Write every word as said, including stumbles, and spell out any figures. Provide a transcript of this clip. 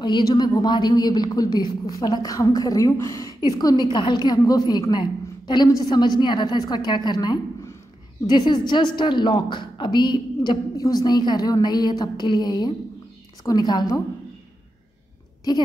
और ये जो मैं घुमा रही हूँ ये बिल्कुल बेवकूफ़ वाला काम कर रही हूँ, इसको निकाल के हमको फेंकना है। पहले मुझे समझ नहीं आ रहा था इसका क्या करना है। This is just a lock, अभी जब यूज़ नहीं कर रहे हो, नई है तब के लिए ये, इसको निकाल दो, ठीक है।